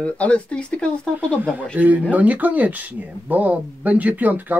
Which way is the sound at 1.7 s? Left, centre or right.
Right.